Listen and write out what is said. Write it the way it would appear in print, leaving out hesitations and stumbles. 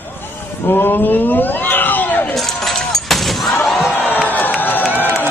Oh.